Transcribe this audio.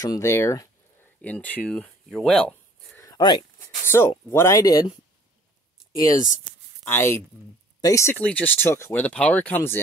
From there into your well. All right, so what I did is I basically just took where the power comes in.